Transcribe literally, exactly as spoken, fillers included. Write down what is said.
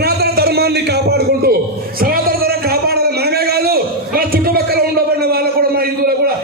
సనాతన ధర్మాన్ని కాపాడుకుంటూ, సనాతన ధర్మం కాపాడాలి మనమే కాదు, మన చుట్టుపక్కల ఉండబడిన వాళ్ళు కూడా, మన హిందువులు కూడా.